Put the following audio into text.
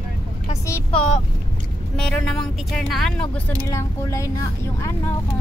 Kasi po, meron namang teacher na ano, gusto nilang kulay na yung ano, kung